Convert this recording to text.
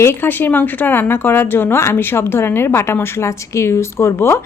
এই খাসির মাংসটা রান্না করার জন্য আমি সব ধরনের বাটা মশলা আজকে ইউজ করব।